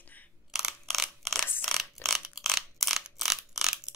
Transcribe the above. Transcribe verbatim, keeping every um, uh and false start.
Tá certo.